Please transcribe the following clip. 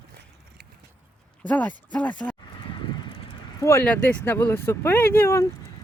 Залазь, залазь, залазь. Поля десь на велосипеді он.